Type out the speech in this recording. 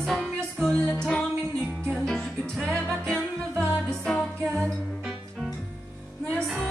Som jag skulle ta min nyckel ur träbacken med värdesaker. När jag såg